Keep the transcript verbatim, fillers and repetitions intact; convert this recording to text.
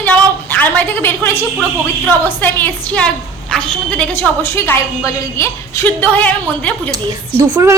জামা আলমারি থেকে বের করেছি, পুরো পবিত্র অবস্থায় আমি এসেছি। আর আসার সময় তো দেখেছি অবশ্যই গায়ে গঙ্গা জল দিয়ে শুদ্ধ হয়ে আমি মন্দিরে পুজো দিয়ে এসেছি। দুপুরবেলা।